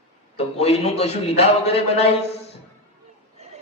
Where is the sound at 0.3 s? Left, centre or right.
Centre.